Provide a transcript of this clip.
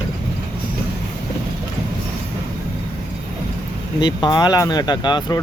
ഈ പാലാണ് കേട്ടോ, കാസർഗോഡ്.